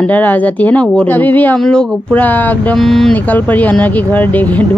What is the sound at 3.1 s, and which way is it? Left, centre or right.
Speech, left.